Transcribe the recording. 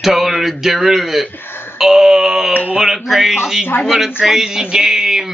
Told her to get rid of it. Oh, what a crazy game.